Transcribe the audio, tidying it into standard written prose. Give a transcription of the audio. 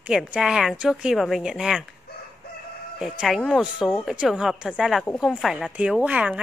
Kiểm tra hàng trước khi mà mình nhận hàng, để tránh một số cái trường hợp thật ra là cũng không phải là thiếu hàng.